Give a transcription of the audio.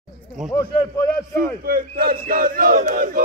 Može, pojačaj! Supertarska zona.